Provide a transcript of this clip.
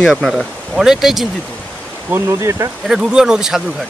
আপনারা অনেকটাই চিন্তিত। কোন নদী এটা? এটা ডুডুয়া নদী, সাধুঘাট।